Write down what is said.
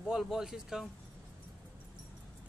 Ball, ball, she's come.